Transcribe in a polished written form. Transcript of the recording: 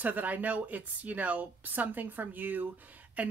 So that I know it's, you know, something from you and